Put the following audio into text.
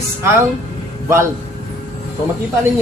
Ang valve. So makita ninyo.